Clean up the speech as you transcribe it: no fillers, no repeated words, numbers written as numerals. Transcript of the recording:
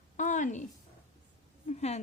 Ani.